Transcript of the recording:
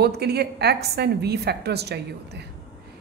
के लिए x and we factors चाहिए होते हैं।